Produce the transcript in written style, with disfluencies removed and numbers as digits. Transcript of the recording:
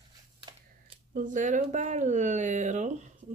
Little by little.